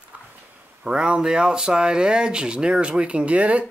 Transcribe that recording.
Around the outside edge, as near as we can get it.